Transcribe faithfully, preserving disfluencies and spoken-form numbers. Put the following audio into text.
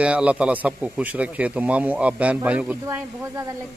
अल्लाह ताला सबको खुश रखे। तो मामू आप बहन भाइयों को दुआएं बहुत ज़्यादा लगती।